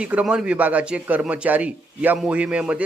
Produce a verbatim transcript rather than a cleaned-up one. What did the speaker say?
अतिक्रमण विभागाचे कर्मचारी या मोहिमेमध्ये.